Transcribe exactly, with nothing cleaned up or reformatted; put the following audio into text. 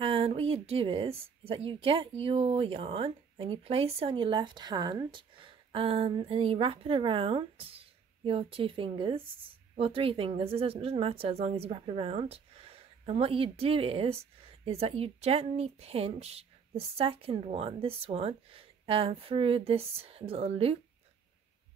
And what you do is, is that you get your yarn and you place it on your left hand, um, and you wrap it around your two fingers, or three fingers, it doesn't, doesn't matter as long as you wrap it around. And what you do is, is that you gently pinch the second one, this one, um, through this little loop.